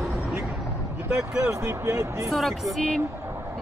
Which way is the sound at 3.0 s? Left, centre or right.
Right.